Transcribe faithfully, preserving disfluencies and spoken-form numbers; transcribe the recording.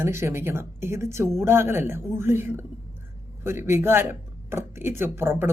ക്ഷമിക്കണം, ഇത് ചൂടാകലല്ല, ഉള്ളിൽ നിന്ന് ഒരു വികാരം പ്രത്യേകിച്ച് പുറപ്പെടും.